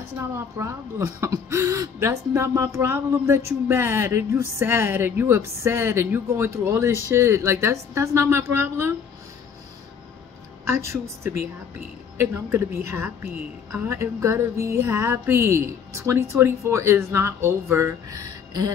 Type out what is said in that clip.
That's not my problem. That's not my problem that you mad and you sad and you upset and you going through all this shit. Like, that's not my problem. I choose to be happy, and I'm gonna be happy. I am gonna be happy. 2024 is not over, and